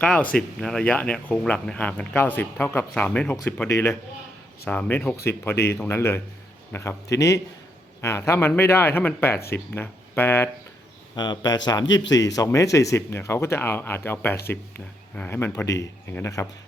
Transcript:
90นะระยะเนี่ยโครงหลักเนี่ยห่างกัน 90 เท่ากับ3เมตร60 พอดีเลย3เมตร60 พอดีตรงนั้นเลยนะครับ ทีนี้ ถ้ามันไม่ได้ถ้ามัน 80 นะ8 8 3 24 2เมตร40เนี่ยเขาก็จะเอาอาจจะเอา 80นะให้มันพอดีอย่างนั้นนะครับ